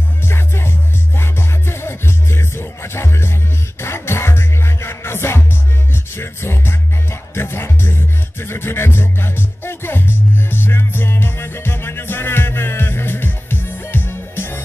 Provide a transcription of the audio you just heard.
Gato, Wabate, Tisu, my champion, conquering lion, Nasa. Shinzo man, Baba, Defante, Tisu Tunetsunga, Uko, Shinzo, Mama, Kumamanya, Sareme.